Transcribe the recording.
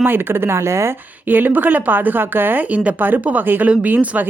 இருக்கிறதுனால எலும்புகளை பாதுகாக்க இந்த பருப்பு வகைகளும் பீன்ஸ் வகை.